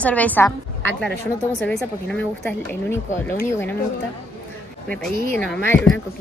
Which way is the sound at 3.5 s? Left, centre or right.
Centre.